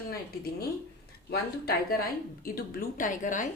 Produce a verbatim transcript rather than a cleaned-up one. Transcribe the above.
ಇಟ್ಟಿದ್ದೀನಿ. ಒಂದು tiger I, ಇದು blue tiger I.